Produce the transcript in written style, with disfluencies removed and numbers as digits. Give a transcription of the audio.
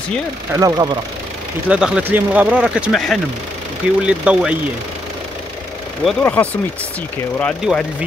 على الغبرة، حيت لا دخلت ليهم الغبرة راه كتمحنهم وكيولي الضو عيان. وهادو راه خاصهم يتستيكاو. راه عندي واحد.